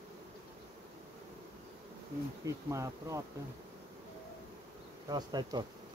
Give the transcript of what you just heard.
Un pic mai aproape. Și asta e tot.